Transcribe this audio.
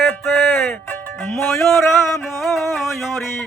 তে ময়ূরা ময়ূরী।